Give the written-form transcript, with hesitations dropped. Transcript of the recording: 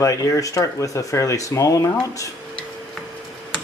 By ear, start with a fairly small amount.